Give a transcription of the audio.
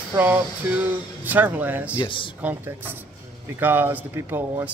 From to serverless context, because the people want.